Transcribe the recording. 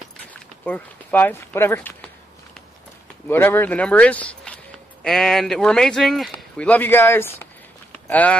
4, 5, whatever. Whatever the number is. And we're amazing. We love you guys.